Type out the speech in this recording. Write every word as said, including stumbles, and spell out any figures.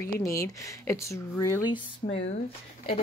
You need. It's really smooth. It